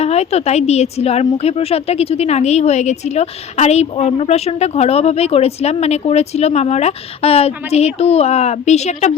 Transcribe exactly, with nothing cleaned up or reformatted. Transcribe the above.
হয় তো তাই দিয়েছিল। আর মুখে প্রসাদটা কিছুদিন আগেই হয়ে গেছিলো। আর এই অন্নপ্রাশনটা ঘরোয়াভাবেই করেছিলাম, মানে করেছিল মামারা, যেহেতু বেশি একটা।